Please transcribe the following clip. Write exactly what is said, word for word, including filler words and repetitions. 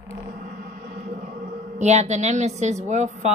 Yeah, the Nemesis will fall.